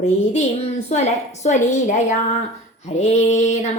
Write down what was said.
പ്രീതിം സ്വലീലയാ. ഹരേ നമ.